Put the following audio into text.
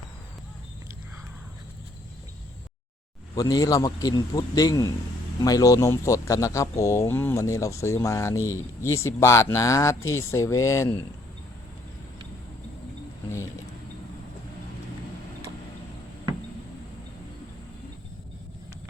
วันนี้เรามากินพุดดิ้งไมโลนมสดกันนะครับผม วันนี้เราซื้อมานี่ 20 บาทนะที่เซเว่น นี่